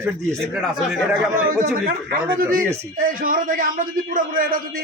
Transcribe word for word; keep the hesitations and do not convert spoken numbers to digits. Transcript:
দিয়েছি। এর আগে আমরা প্রচুর আমরা যদি দিয়েছি। এই শহরে থেকে আমরা যদি পুরোপুরি এটা যদি।